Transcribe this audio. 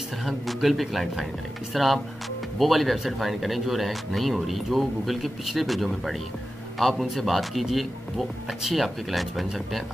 इस तरह गूगल पे क्लाइंट फाइंड करें। इस तरह आप वो वाली वेबसाइट फाइंड करें जो रैंक नहीं हो रही, जो गूगल के पिछले पेजों में पड़ी है। आप उनसे बात कीजिए, वो अच्छे आपके क्लाइंट्स बन सकते हैं।